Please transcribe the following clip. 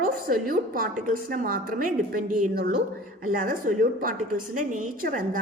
Of solute പാർട്ടിക്കിൾസിനെ മാത്രമേ depend ചെയ്യുന്നുള്ളൂ. അല്ലാതെ സൊല്യൂട്ട് പാർട്ടിക്കിൾസിന്റെ നേച്ചർ.